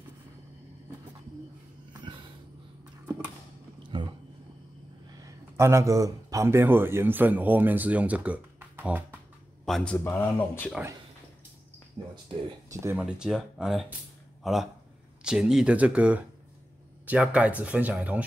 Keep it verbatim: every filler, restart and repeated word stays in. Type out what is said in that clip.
嗯，啊，那个旁边会有盐分，我后面是用这个哦板子把它弄起来。另外一块，一块嘛伫遮，按呢，好了，简易的这个加盖子分享给同学。